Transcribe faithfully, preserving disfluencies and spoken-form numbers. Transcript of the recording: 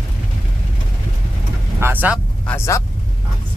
Azab, azab.